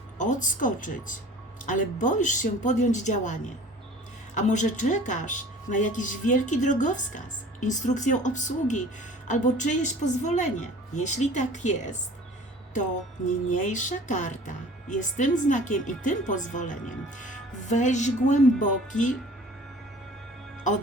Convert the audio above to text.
Odskoczyć, ale boisz się podjąć działanie. A może czekasz na jakiś wielki drogowskaz, instrukcję obsługi albo czyjeś pozwolenie? Jeśli tak jest, to niniejsza karta jest tym znakiem i tym pozwoleniem. Weź głęboki